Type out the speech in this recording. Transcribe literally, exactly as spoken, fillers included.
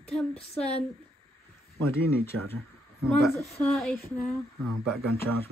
ten percent. Why do you need charger? Oh, Mine's at thirty for now. Oh, I better go and charge.